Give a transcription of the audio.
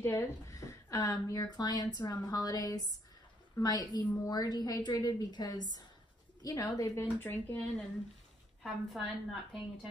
Your clients around the holidays might be more dehydrated because, you know, they've been drinking and having fun, not paying attention.